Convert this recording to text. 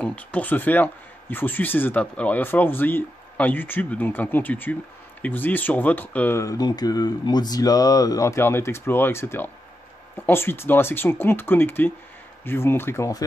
Compte. Pour ce faire, il faut suivre ces étapes. Alors il va falloir que vous ayez un YouTube, donc un compte YouTube, et que vous ayez sur votre Mozilla, Internet Explorer, etc. Ensuite, dans la section compte connecté, je vais vous montrer comment faire.